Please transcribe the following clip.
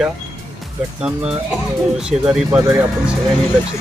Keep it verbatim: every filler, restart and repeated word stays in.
घटनांना अ, शेजारी पाजारी आपण सगळ्यांनी लक्ष.